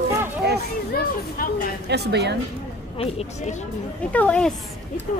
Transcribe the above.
S. S ba yan? Ay, XS yun. Ito S. Ito.